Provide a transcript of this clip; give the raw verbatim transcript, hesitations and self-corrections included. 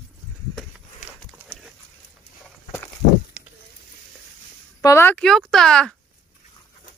Balak yok da.